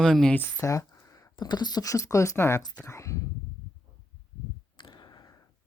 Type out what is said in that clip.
Miejsce. Po prostu wszystko jest na ekstra.